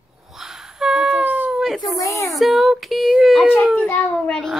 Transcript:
Wow, it's a lamb. So cute. I checked it out already.